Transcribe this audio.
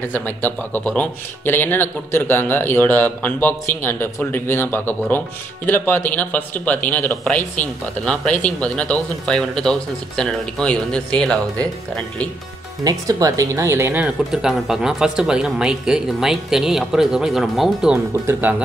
Mic தான் பார்க்க போகிறோம். இதில் என்னென்ன கொடுத்துருக்காங்க, இதோட unboxing and full review தான் பார்க்க போகிறோம். இதில் பார்த்தீங்கன்னா ஃபஸ்ட்டு பார்த்தீங்கன்னா இதோட ப்ரைஸிங் பார்த்துடலாம். ப்ரைஸிங் பார்த்தீங்கன்னா 1500 1600 வரைக்கும் இது வந்து சேல் ஆகுது கரண்ட்லி. நெக்ஸ்ட்டு பார்த்தீங்கன்னா இதில் என்னென்ன கொடுத்துருக்காங்கன்னு பார்க்கலாம். ஃபஸ்ட்டு பார்த்தீங்கன்னா மைக்கு, இது மைக் தனி, அப்புறம் இதுக்கப்புறம் இதோட மவுண்ட் ஒன்று கொடுத்துருக்காங்க.